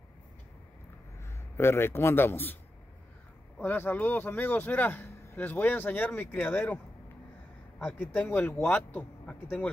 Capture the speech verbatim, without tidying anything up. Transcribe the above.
A ver, Rey, ¿cómo andamos? Hola, saludos amigos. Mira, les voy a enseñar mi criadero. Aquí tengo el guato, aquí tengo el